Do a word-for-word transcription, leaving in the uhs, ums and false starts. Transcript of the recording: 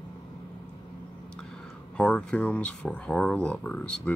Horror films for horror lovers. This